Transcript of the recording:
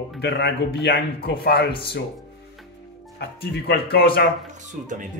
Drago bianco falso. Attivi qualcosa? Assolutamente.